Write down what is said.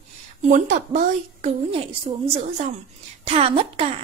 Muốn tập bơi cứ nhảy xuống giữa dòng, thà mất cả.